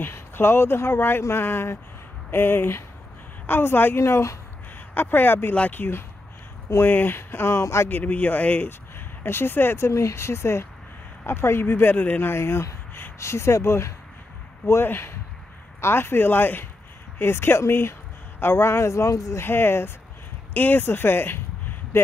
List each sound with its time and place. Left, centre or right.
0.0 s speech: left
4.0 s speech: left
4.9 s speech: left
7.9 s speech: left